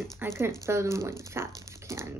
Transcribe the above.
I couldn't throw them in the trash can.